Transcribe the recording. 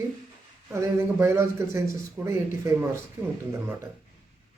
అదేవిధంగా biological sciences కూడా 85 మార్క్స్కి ఉంటుందన్నమాట.